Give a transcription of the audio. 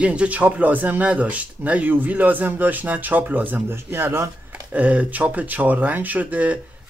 اینجا چاپ لازم نداشت، نه UV لازم داشت نه چاپ لازم داشت. این الان چاپ چهار رنگ شده.